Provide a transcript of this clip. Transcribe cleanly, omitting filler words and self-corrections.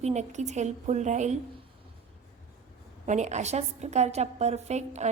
नक्कीच हेल्पफुल राहील. आणि अशाच प्रकारच्या परफेक्ट.